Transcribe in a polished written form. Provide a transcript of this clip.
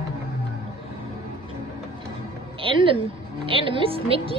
And the Miss Nikki.